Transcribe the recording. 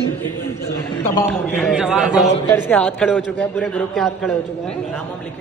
तबाह हो गया। डॉक्टर्स के हाथ खड़े हो चुके हैं, पूरे ग्रुप के हाथ खड़े हो चुके हैं।